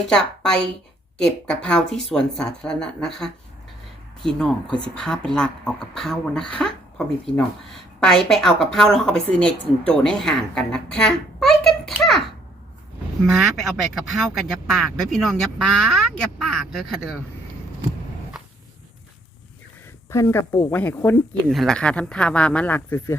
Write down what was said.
จะไปเก็บกะเพราที่สวนสาธารณะนะคะ พี่น้อง ข่อยสิพาไปลักเอากะเพรานะคะ พ่อแม่พี่น้อง ไปเอากะเพราแล้วเราก็ไปซื้อเนี่ยจิงโจ้ในห้างกันนะคะ ไปกันค่ะ มาไปเอาใบกะเพรากัน อย่าปากเด้อพี่น้อง อย่าปาก อย่าปากเด้อค่ะเด้อ เพิ่นก็ปลูกไว้ให้คนกินหั่นล่ะค่ะ ทำท่าว่ามาลักซื่อๆ